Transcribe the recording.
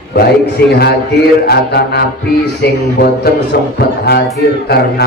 Baik sing hadir atanapi sing boten sempat hadir karena.